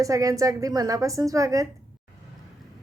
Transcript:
सगळ्यांचं अगदी मनापासून स्वागत.